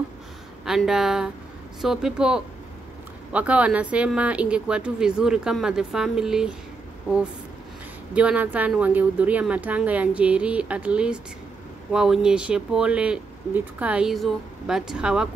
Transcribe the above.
And so people wakawa wanasema ingekuwa tu vizuri kama the family of Jonathan wangehudhuria matanga ya Njeri, at least waonyeshe pole, vitu kaa hizo, but hawaku.